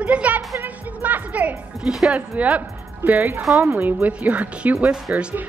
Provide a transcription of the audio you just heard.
Because Dad finished his master's. Yes, yep. Very calmly with your cute whiskers.